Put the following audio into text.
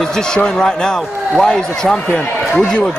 He's just showing right now why he's a champion. Would you agree?